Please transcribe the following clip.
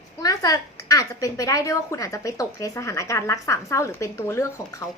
น่าจะอาจจะเป็นไปได้ด้วยว่าคุณอาจจะไปตกในสถานการณ์รักสามเศร้าหรือเป็นตัวเลือกของเขา